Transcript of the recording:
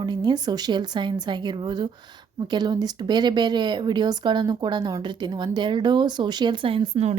ನೋಡೀನಿ. Social science ಆಗಿರ್ಬೋದು, ಕೆಲವೊಂದಿಷ್ಟು ಬೇರೆ ಬೇರೆ ವಿಡಿಯೋಸ್ಗಳನ್ನು ಕೂಡ ನೋಡಿರ್ತೀನಿ. ಒಂದೆರಡು ಸೋಷಿಯಲ್ ಸೈನ್ಸ್ ನೋಡಿ.